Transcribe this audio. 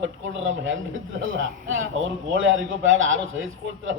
ಕಟ್ಕೊಂಡ್ರೆ ನಮ್ಮ ಹೆಂಡ್ರಿದ್ರಲ್ಲ, ಅವ್ರು ಗೋಳು ಯಾರಿಗೂ ಬೇಡ, ಯಾರು ಸಹಿಸ್ಕೊಳ್ತಿರಲ್ಲ.